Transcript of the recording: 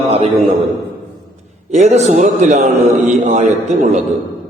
അറിയുന്നവൻ. ഏത് സൂറത്തിലാണ് ഈ ആയത്ത് ഉള്ളത്?